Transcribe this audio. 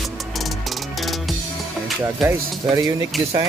Ayan siya guys, very unique design.